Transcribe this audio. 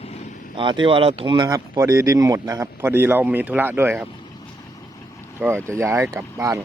ที่ว่าเราถมนะครับ พอดีดินหมดนะครับ พอดีเรามีธุระด้วยครับ ก็จะย้ายกลับบ้าน